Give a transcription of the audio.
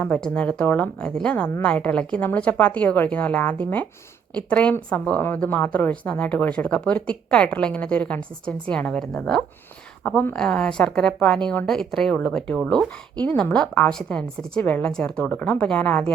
പറ്റുന്നിടത്തോളം ഇതിൽ നന്നായിട്ട് ഇളക്കി നമ്മൾ ചപ്പാത്തിക്കൊക്കെ കുഴക്കുന്ന പോലെ ആദ്യമേ ഇത്രയും സംഭവം ഇത് മാത്രം ഒഴിച്ച് നന്നായിട്ട് കുഴച്ചെടുക്കുക. അപ്പോൾ ഒരു തിക്കായിട്ടുള്ള ഇങ്ങനത്തെ ഒരു കൺസിസ്റ്റൻസിയാണ് വരുന്നത്. അപ്പം ശർക്കരപ്പാനി കൊണ്ട് ഇത്രയേ ഉള്ളൂ പറ്റുള്ളൂ. ഇനി നമ്മൾ ആവശ്യത്തിനനുസരിച്ച് വെള്ളം ചേർത്ത് കൊടുക്കണം. അപ്പോൾ ഞാൻ ആദ്യം